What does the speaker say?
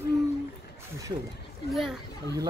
You sure? Yeah. Are you